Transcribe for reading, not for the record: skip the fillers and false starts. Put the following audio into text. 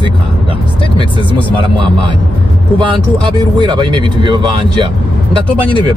Zikanga statements ezimu zimalamu amaanyi ku bantu abeeruweera balina ebintu bye babanja nga tomanyi ne bye.